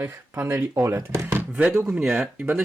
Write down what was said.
Paneli OLED. Według mnie, i będę